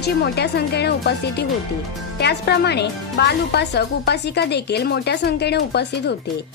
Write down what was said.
मोठ्या संख्येने उपस्थिती होती. त्याचप्रमाणे बाल उपासक उपासिका देखील मोठ्या संख्येने उपस्थित होते.